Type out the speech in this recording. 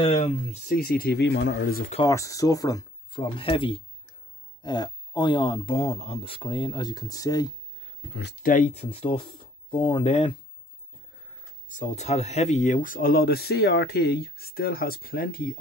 CCTV monitor is of course suffering from heavy ion burn on the screen. As you can see, there's dates and stuff burned in. So it's had heavy use, although the CRT still has plenty